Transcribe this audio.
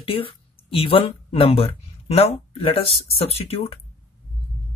Even number. Now let us substitute.